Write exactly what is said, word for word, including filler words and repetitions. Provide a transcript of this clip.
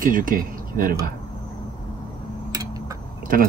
줄게. 기다려봐. 잠깐.